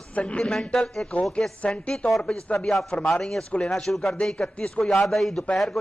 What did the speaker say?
Sentimental एक हो के सेंटी तौर पे जिस तरह भी आप फरमा रही हैं इसको लेना शुरू कर दें। 31 को याद आई, दोपहर को।